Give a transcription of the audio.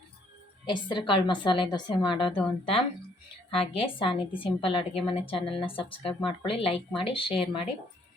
ಹೆಸ್ರು ಕಾಳು ಮಸಾಲೆ ದೋಸೆ ಮಾಡೋದು ಅಂತ. ಹಾಗೆ ಸಾನ್ನಿಧಿ ಸಿಂಪಲ್ ಅಡುಗೆ ಮನೆ ಚಾನಲ್ನ ಸಬ್ಸ್ಕ್ರೈಬ್ ಮಾಡ್ಕೊಳ್ಳಿ, ಲೈಕ್ ಮಾಡಿ, ಶೇರ್ ಮಾಡಿ.